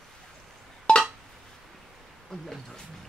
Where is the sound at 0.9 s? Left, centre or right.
Left.